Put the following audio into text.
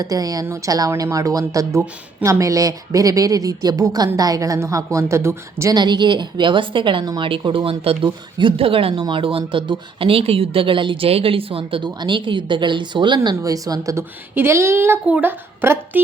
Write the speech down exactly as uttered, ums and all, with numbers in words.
ಯನ್ನು ಚಲಾವಣೆ ಮಾಡುವಂಥದ್ದು, ಆಮೇಲೆ ಬೇರೆ ಬೇರೆ ರೀತಿಯ ಭೂ ಕಂದಾಯಗಳನ್ನು ಹಾಕುವಂಥದ್ದು, ಜನರಿಗೆ ವ್ಯವಸ್ಥೆಗಳನ್ನು ಮಾಡಿಕೊಡುವಂಥದ್ದು, ಯುದ್ಧಗಳನ್ನು ಮಾಡುವಂಥದ್ದು, ಅನೇಕ ಯುದ್ಧಗಳಲ್ಲಿ ಜಯಗಳಿಸುವಂಥದ್ದು, ಅನೇಕ ಯುದ್ಧಗಳಲ್ಲಿ ಸೋಲನ್ನು ಅನುಭವಿಸುವಂಥದ್ದು, ಇದೆಲ್ಲ ಕೂಡ ಪ್ರತಿ.